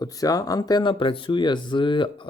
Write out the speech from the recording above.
Оця антена працює з